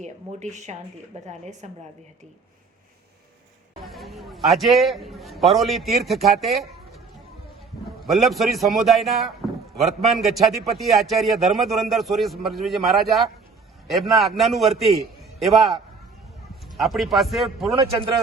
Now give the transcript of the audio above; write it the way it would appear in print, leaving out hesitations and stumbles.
મોટી શાંતિ બધાને સંભળાવી હતી. આજે પરોલી તીર્થ ખાતે વલ્લભસુરી સમુદાયના વર્તમાન ગચ્છાધિપતિ આચાર્ય ધર્મધુરંધર સુરી મહારાજા એમના આજ્ઞાનુવર્તી એવા આપણી પાસે પૂર્ણચંદ્ર.